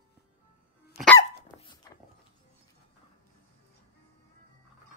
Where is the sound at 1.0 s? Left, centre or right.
Centre.